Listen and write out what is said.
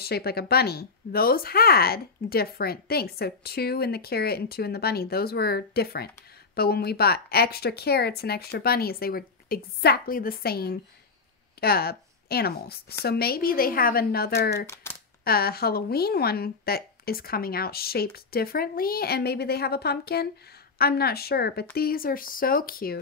Shaped like a bunny. Those had different things. So 2 in the carrot and 2 in the bunny. Those were different. But when we bought extra carrots and extra bunnies, they were exactly the same animals. So maybe they have another Halloween one that is coming out shaped differently, and maybe they have a pumpkin. I'm not sure, but these are so cute.